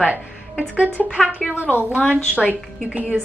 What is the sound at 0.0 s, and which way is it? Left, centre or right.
Speech, right.